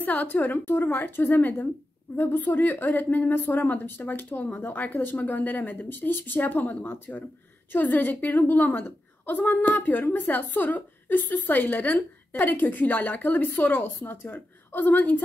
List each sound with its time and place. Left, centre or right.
0.0 s a woman's voice: left